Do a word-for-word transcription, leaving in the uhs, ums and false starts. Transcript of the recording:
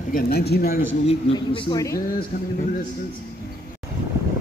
Again, nineteen riders in the lead group. You see them just coming into the distance.